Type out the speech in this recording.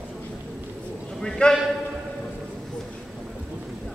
Tuku i kai.